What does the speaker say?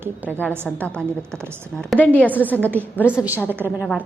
ప్రగాఢ సంతాపాన్ని వ్యక్తపరుస్తున్నారు. అదండి అసలు సంగతి. వరుస విషాదకరమైన వార్తలు.